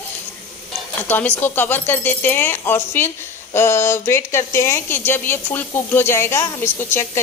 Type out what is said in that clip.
तो हम इसको कवर कर देते हैं और फिर वेट करते हैं कि जब ये फुल कुक्ड हो जाएगा हम इसको चेक।